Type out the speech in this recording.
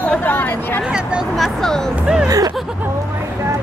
Hold on, you have to have those muscles. Oh my god.